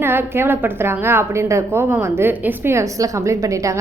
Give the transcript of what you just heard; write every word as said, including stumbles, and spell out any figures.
கேவலப்படுத்துகிறாங்க அப்படின்ற கோபம் வந்து எஸ்பி ஆஃபீஸில் கம்ப்ளைண்ட் பண்ணிட்டாங்க.